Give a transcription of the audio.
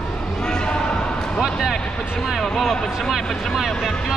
Вот так, и поджимай его, Вова, поджимай, поджимай его, прям.